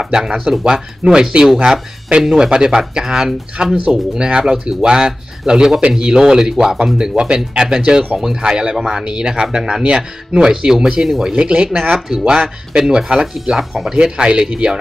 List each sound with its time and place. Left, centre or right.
0.0 s speech: centre
3.6 s speech: right
3.9 s speech: centre
11.3 s speech: right
11.9 s speech: centre
12.3 s speech: centre
13.3 s speech: centre
14.0 s speech: right